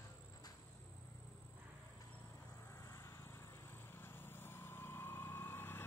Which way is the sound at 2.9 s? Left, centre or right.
Left.